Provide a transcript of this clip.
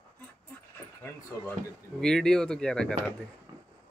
अखंड सौभाग्यवती। वीडियो तो क्या ना करा दे।